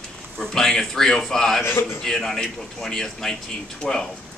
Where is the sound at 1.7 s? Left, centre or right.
Left.